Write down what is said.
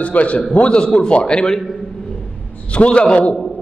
This question. Who is the school for? Anybody? Schools are for who?